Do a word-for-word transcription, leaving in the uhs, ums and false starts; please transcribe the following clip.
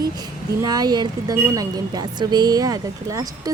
ದಿನ ಹೇಳ್ತಿದ್ದಂಗೂ ನನಗೇನು ಬೇಸರವೇ ಆಗೋಕ್ಕಿಲ್ಲ ಅಷ್ಟು.